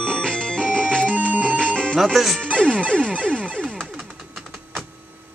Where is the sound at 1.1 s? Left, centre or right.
Right.